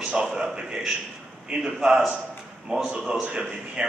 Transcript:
Software application. In the past, most of those have been